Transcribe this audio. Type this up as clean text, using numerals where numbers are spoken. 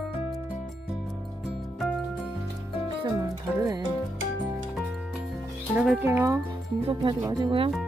비싼 말 다르네. 지나갈게요. 무섭게 하지 마시고요.